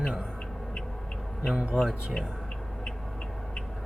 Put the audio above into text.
Ano, yung kotse.